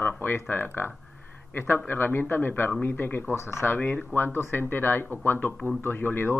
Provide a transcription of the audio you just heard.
Esta de acá. Esta herramienta me permite, ¿qué cosa? Saber cuántos enter hay o cuántos puntos yo le doy.